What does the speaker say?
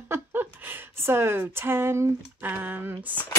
So 10 and